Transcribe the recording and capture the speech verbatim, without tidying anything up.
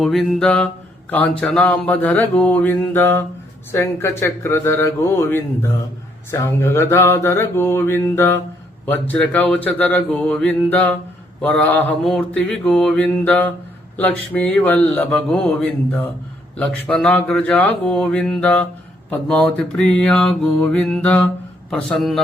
Govinda కాంచనాంబధర Govinda శంఖచక్రధర Govinda శాంగగదాధర Govinda వజ్రకవచధర Govinda వరాహమూర్తివి Govinda Lakshmi Vallabha Govinda లక్ష్మణాగ్రజ Govinda Padmavati Priya Govinda Prasanna.